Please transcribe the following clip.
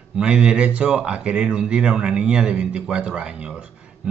No hay derecho a querer hundir a una niña de 24 años.